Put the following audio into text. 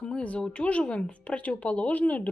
Мы заутюживаем в противоположную